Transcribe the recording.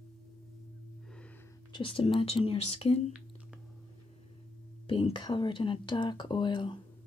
Just imagine your skin being covered in a dark oil.